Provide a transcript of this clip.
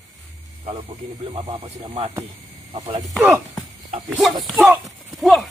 Kalau begini belum apa-apa sudah mati. Apalagi habis.